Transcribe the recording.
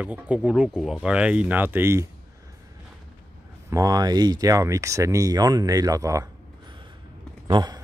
Kogu lugu, aga ei, nad ei, ma ei tea, miks see nii on neil, aga noh.